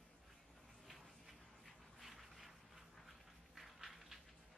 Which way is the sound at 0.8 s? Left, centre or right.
Centre.